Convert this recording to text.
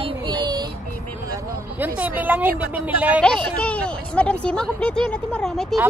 Yung TV lang hindi binili. Kay Madam Sima, kompleto yun, Ate Mara. May TV.